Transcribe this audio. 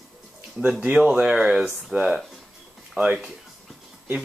The deal there is that, like, if